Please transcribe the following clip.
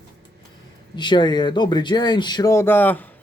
Dzisiaj dobry dzień, środa.